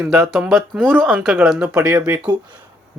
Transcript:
93 ಅಂಕಗಳನ್ನು ಪಡೆಯಬೇಕು.